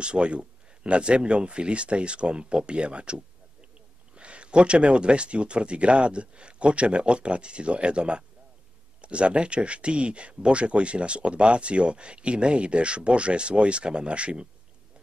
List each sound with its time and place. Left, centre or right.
0.0 s speech: right